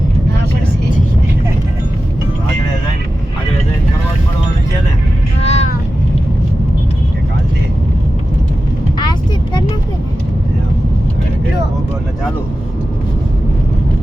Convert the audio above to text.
હા, પડશે. આગળ જઈને કરવા જ પડવાનું છે ને? હા. કે કાલથી? આજથી જ કરી નાખે ને. એમ. ઘરે પહોંચો એટલે ચાલુ.